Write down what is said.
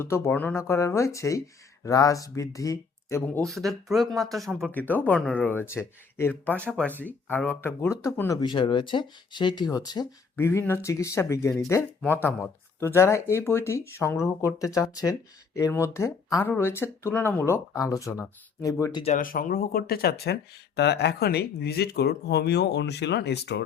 তো বর্ণনা করা রয়েছেই, হ্রাস, বৃদ্ধি এবং ঔষধের প্রয়োগ মাত্রা সম্পর্কিত বর্ণনা রয়েছে। এর পাশাপাশি আরও একটা গুরুত্বপূর্ণ বিষয় রয়েছে, সেইটি হচ্ছে বিভিন্ন চিকিৎসা বিজ্ঞানীদের মতামত। তো যারা এই বইটি সংগ্রহ করতে চাচ্ছেন, এর মধ্যে আরও রয়েছে তুলনামূলক আলোচনা। এই বইটি যারা সংগ্রহ করতে চাচ্ছেন তারা এখনই ভিজিট করুন হোমিও অনুশীলন স্টোর।